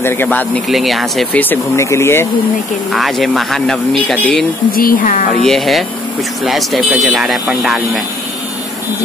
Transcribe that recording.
देर के बाद निकलेंगे यहाँ से फिर से घूमने के लिए। आज है महानवमी का दिन। जी हाँ। और ये है कुछ फ्लैश टाइप का जला रहा है पंडाल में।